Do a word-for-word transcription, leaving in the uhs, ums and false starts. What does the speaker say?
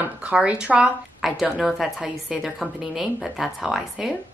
Kari Traa. I don't know if that's how you say their company name, but that's how I say it.